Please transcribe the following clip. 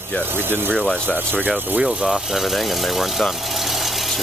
Yet. We didn't realize that, so we got the wheels off and everything, and they weren't done. So